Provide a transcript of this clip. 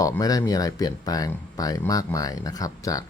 ไม่ได้มีอะไรเปลี่ยนแปลงไปมากมายนะครับ จาก